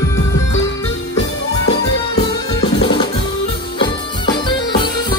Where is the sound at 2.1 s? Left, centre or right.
Centre.